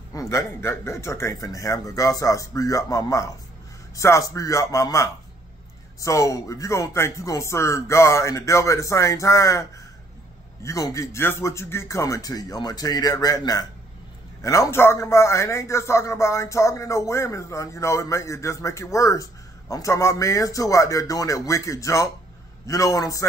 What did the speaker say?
That junk ain't finna happen. Because God said, I'll spew you out my mouth. So I'll spew you out my mouth. So if you're going to think you're going to serve God and the devil at the same time, you're going to get just what you get coming to you. I'm going to tell you that right now. And I'm talking about, I ain't just talking about, I ain't talking to no women. You know, it just make it worse. I'm talking about men too out there doing that wicked junk. You know what I'm saying?